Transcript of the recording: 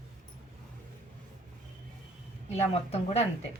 ఇలా మొత్తం కూడా అంతే.